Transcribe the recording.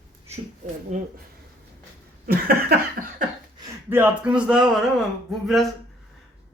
Bunu bir atkımız daha var ama bu biraz.